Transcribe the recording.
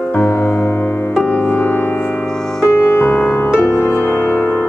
(no speech)